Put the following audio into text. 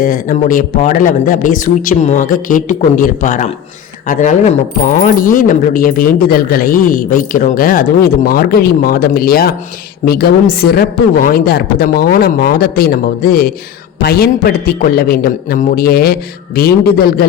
நம்முடைய பாடலை வந்து அப்படியே சூட்சுமமாக கேட்டுக்கொண்டிருப்பாராம். அதனால் நம்ம பாடியே நம்மளுடைய வேண்டுதல்களை வைக்கிறோங்க. அதுவும் இது மார்கழி மாதம் இல்லையா, மிகவும் சிறப்பு வாய்ந்த அற்புதமான மாதத்தை நம்ம வந்து பயன்படுத்தி கொள்ள வேண்டும். நம்முடைய வேண்டுதல்கள்.